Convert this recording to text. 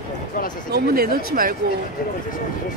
너무 내놓지 말고.